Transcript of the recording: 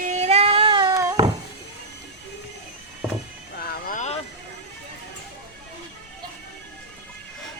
বাবা।